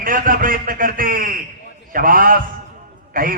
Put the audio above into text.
प्रयत्न करते. शबास. काही.